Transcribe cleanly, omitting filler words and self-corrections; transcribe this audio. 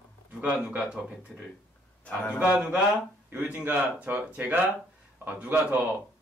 누가 누가 더 배틀을 잘하나. 누가 누가 요유진과 제가 누가 더.